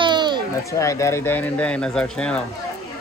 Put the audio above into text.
That's right, Daddy Dane and Dane is our channel.